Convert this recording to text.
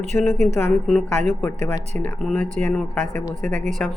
ওর জন্য কিন্তু আমি কোনো কাজও করতে পারছি না, মনে হচ্ছে যেন ওর পাশে বসে থাকি সব।